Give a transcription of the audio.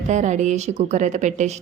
Ready చేసి cooker అయితే పెట్టేసి.